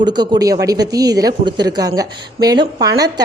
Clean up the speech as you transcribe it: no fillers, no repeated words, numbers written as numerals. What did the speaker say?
கொடுக்கக்கூடிய வடிவத்தையும் இதில் கொடுத்துருக்காங்க. மேலும் பண